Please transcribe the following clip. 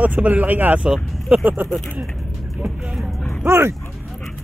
Sa malalaking aso. Uy!